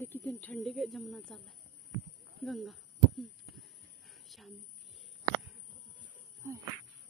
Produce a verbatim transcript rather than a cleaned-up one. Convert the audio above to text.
कितनी ठंडी के जमुना चल रहा है गंगा। शामी।